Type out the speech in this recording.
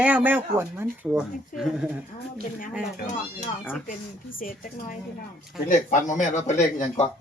แมวกวนมัน โอ้ เอาเป็นหยังดอกเนาะน้องสิเป็นพิเศษจักหน่อยพี่น้อง เป็นเลขฝันมาแม่นว่าเป็นเลขอหย่างก็